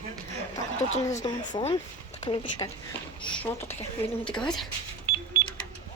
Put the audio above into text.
Так, тут у нас домофон. Так, ну почекайте. Що тут таке? Відмітикати?